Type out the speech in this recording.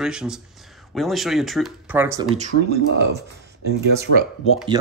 We only show you true products that we truly love. And guess what?